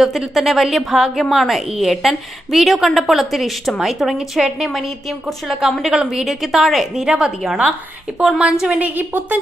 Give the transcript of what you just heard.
ജീവിതത്തിൽ തന്നെ വലിയ ഭാഗ്യമാണ് ഈ ഏട്ടൻ. വീഡിയോ കണ്ടപ്പോൾ ഒത്തിരി ഇഷ്ടമായി തുടങ്ങി ചേട്ടനെയും അനിയത്തിയും കുറിച്ചുള്ള കമന്റുകളും വീഡിയോയ്ക്ക് താഴെ നിരവധിയാണ്. ഇപ്പോൾ മഞ്ജുവിന്റെ ഈ പുത്തൻ